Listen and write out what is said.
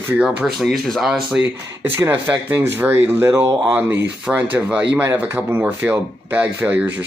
For your own personal use, because honestly, it's going to affect things very little on the front of, you might have a couple more bag failures or